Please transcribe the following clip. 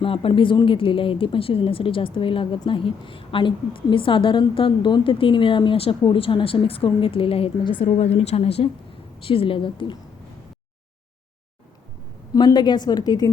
आपण भिजवून घेतलेली आहे, ती पण शिजण्यासाठी जास्त वेळ लागत नाही. आणि मी साधारणतः 2 ते 3 वेळा मी अशा फोडी छान अशा मिक्स करून घेतलेल्या आहेत, म्हणजे सर्व बाजूनी छान अशा शिजल्या जातील. मंद गॅसवरती 3